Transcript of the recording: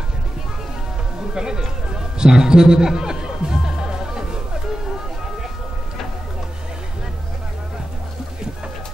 Saged.